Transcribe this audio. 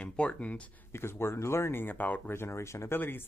Important because we're learning about regeneration abilities.